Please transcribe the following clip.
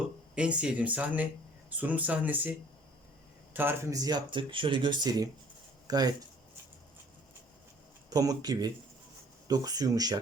En sevdiğim sahne sunum sahnesi. Tarifimizi yaptık. Şöyle göstereyim. Gayet pamuk gibi. Dokusu yumuşak.